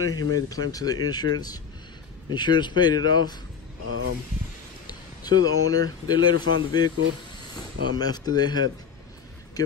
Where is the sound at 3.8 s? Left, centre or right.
Right.